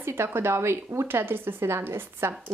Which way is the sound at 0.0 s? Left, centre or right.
Right.